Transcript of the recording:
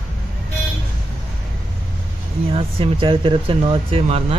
यहाँ से हमें चारों तरफ से नॉच से मारना।